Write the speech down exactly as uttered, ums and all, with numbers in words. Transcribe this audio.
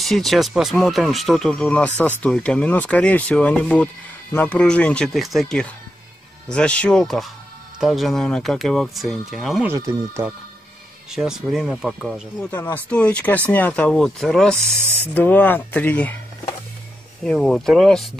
Сейчас посмотрим, что тут у нас со стойками. Ну, скорее всего, они будут на пружинчатых таких защелках. Так же, наверное, как и в акценте. А может, и не так. Сейчас время покажет. Вот она, стоечка снята. Вот раз, два, три. И вот раз,